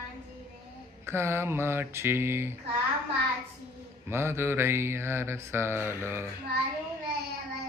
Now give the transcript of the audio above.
காமாட்சி. காமாட்சி. மதுரை அரசாளும். மதுரை.